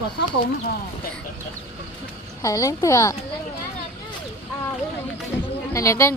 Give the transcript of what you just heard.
Hais leej twg? Hais niam tais.